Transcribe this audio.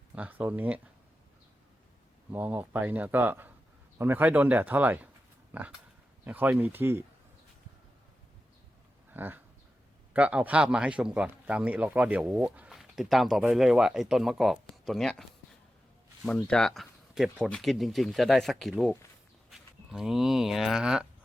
นะโซนนี้ มองออกไปเนี่ยก็ มันไม่ค่อยโดนแดดเท่าไหร่ นะไม่ค่อยมีที่ อ่ะ ก็เอาภาพมาให้ชมก่อนตามนี้แล้วก็เดี๋ยวติดตามต่อไปเรื่อยๆว่าไอ้ต้นมะกอกตัวเนี้ย มันจะเก็บผลกินจริง ๆ จะได้สักกี่ลูก นี่นะฮะ